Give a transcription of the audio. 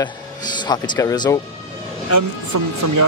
Happy to get a result. From your